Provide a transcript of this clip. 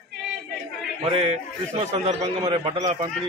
మరి క్రిస్మస్ సందర్భంగా మరి బట్టల పంపిణీ.